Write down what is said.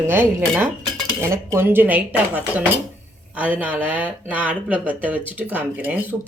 இல்லைன்னா எனக்கு கொஞ்சம் லைட்டாக வற்றணும். அதனால் நான் அடுப்பில் பற்ற வச்சுட்டு காமிக்கிறேன்.